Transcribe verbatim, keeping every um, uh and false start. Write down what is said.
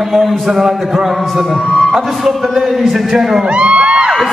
The mums and I like the grands and I just love the ladies in general.